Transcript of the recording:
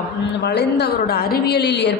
வளைந்த அவரோட அறிவியலில்.